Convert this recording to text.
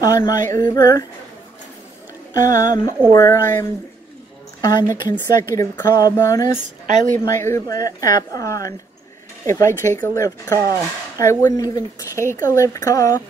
On my Uber, or I'm on the consecutive call bonus, I leave my Uber app on if I take a Lyft call. I wouldn't even take a Lyft call.